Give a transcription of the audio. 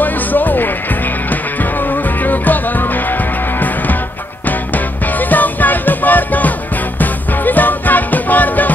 Sou aquilo de que falamos. Se são cais do Porto, se são cais do Porto.